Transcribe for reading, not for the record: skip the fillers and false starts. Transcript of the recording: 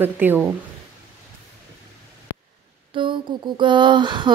सकते हो। तो कुकू का।